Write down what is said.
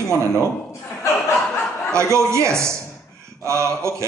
Want to know? I go, yes. Okay.